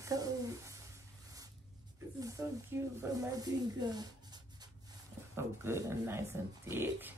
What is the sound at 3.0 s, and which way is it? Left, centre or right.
Speech, centre.